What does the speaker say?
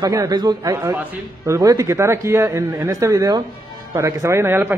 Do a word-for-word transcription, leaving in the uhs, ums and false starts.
Página de Facebook. Ahí, ahí, Más fácil. Los voy a etiquetar aquí en, en este video para que se vayan allá a la página.